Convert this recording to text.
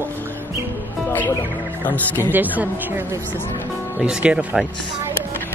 I'm scared. And there's some chairlifts as well. Are you scared of heights?